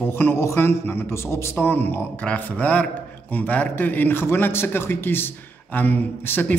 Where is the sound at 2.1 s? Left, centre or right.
Left.